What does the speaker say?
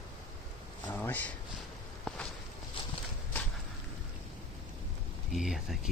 А ось є такі.